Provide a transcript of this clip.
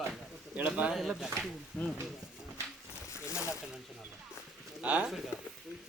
ಹೇಳಪ್ಪ. ಆ?